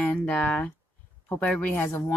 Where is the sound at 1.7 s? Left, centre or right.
Left.